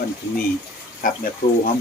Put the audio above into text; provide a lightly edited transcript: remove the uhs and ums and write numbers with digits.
วันพรุ่งนี้ครับแม่ครูหอม